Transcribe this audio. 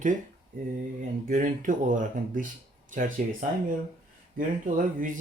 Yani görüntü olarak, hani dış çerçeve saymıyorum. Görüntü olarak.